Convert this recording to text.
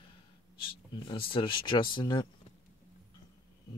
Instead of stressing it.